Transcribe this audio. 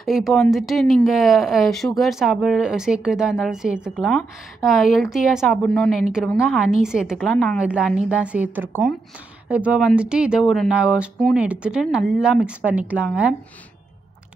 இப்போ வந்துட்டு நீங்கள் சுகர் சேர்க்குறதா இருந்தாலும் சேர்த்துக்கலாம். ஹெல்த்தியாக சாப்பிட்ணுன்னு நினைக்கிறவங்க ஹனி சேர்த்துக்கலாம். நாங்கள் இதில் ஹனி தான் சேர்த்துருக்கோம். இப்போ வந்துட்டு இதை ஒரு ஸ்பூன் எடுத்துகிட்டு நல்லா மிக்ஸ் பண்ணிக்கலாங்க.